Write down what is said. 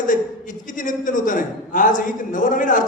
इतकी ती नित्य नूतन आहे. आज ही ती नवनवीन.